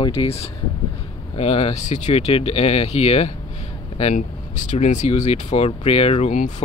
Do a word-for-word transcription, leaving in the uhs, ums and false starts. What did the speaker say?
It is uh, situated uh, here, and students use it for prayer room.